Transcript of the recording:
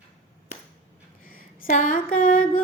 ಸಾಕಾಗು.